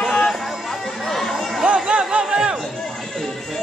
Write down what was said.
เริ่มเริ่มเริ่มเร็ว